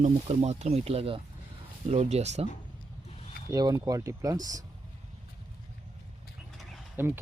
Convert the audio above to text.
ఉన్న ముక్కలు మాత్రం ఇట్లాగా లోడ్ చేస్తాం. A1 quality plants. MK.